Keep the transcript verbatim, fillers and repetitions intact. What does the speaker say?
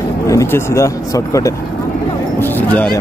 ये नीचे सीधा शॉर्टकट है, उसी से जा रहे हैं।